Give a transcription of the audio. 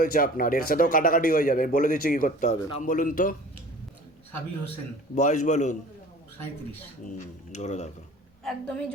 হয়েছে আপনার, এর সাথেও কাটাকাটি হয়ে যাবে, বলে দিচ্ছি কি করতে হবে। নাম বলুন তো। সাবির হোসেন। বয়স বলুন। 37। ধরে দেখো। একদমই।